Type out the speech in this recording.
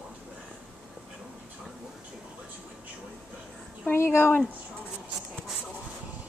Where are you going?